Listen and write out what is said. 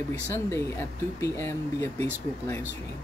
Every Sunday at 2 p.m. via Facebook livestream.